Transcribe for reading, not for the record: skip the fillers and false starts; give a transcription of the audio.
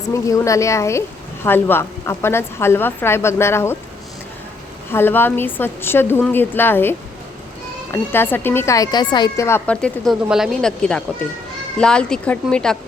मी घेऊन आले आहे हलवा. आपण आज हलवा फ्राय बघणार आहोत. हलवा मी स्वच्छ धुवून घेतला आहे आणि त्यासाठी मी काय काय साहित्य वापरते ते तुम्हाला मी नक्की दाखवते. लाल तिखट मी.